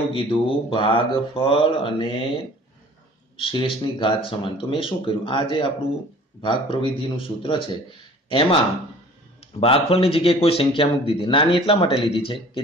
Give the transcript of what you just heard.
કીધું ભાગફળ અને શેષની ઘાત સમાન. તો મેં શું કર્યું? આ જે આપણું ભાગ પ્રવિધિનું સૂત્ર છે એમાં ભાગફળની જગ્યાએ કોઈ સંખ્યા મૂકી દીધી. નાની એટલા માટે લીધી છે કે